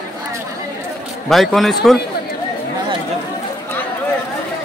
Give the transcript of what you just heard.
ভাই কোন স্কুল?